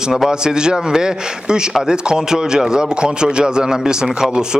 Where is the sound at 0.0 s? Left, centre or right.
Centre.